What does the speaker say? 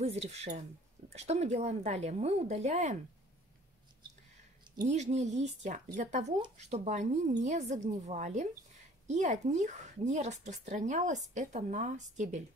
Вызревшие. Что мы делаем далее? Мы удаляем нижние листья для того, чтобы они не загнивали и от них не распространялось это на стебель.